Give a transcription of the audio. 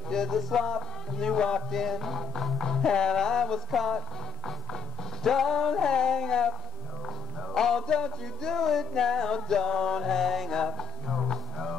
Did the swap and you walked in, and I was caught. Don't hang up. Oh, don't you do it now. Don't hang up.